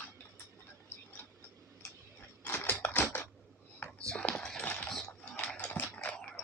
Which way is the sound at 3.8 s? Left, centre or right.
Centre.